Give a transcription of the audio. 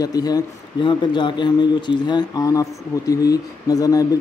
जाती है, यहाँ पर जाके हमें जो चीज़ है ऑन ऑफ होती हुई नज़र आए।